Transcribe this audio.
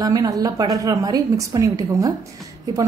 எல்லாமே நல்லா படர்ற மாதிரி மிக்ஸ் பண்ணி விட்டுக்கோங்க. இப்போ.